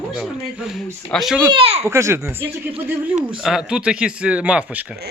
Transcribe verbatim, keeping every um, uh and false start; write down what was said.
Можна ми бабусі? А що тут? Покажи, Денис. Я тільки подивлюся. А тут якісь е, мавпочка.